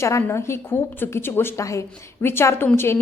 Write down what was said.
आणणं ही खूप चुकीची गोष्ट आहे. विचार तुमचे.